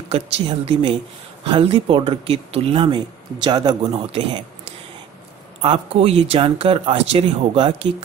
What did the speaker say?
कच्ची हल्दी में हल्दी पाउडर की तुलना में ज़्यादा गुण होते हैं। आपको ये जानकर आश्चर्य होगा कि।